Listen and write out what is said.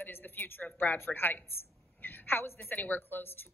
That is the future of Bradford Heights. How is this anywhere close to